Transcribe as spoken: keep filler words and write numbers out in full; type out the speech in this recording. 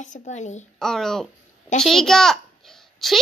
That's a bunny. Oh no. That's Chica.